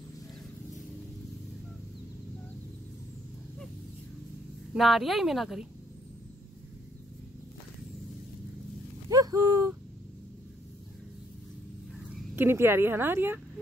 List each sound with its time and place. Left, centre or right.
4.7 s a woman's voice: centre
9.1 s a sound: right
12.4 s speech: right